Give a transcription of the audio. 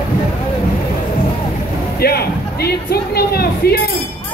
Ja, die Zugnummer 4.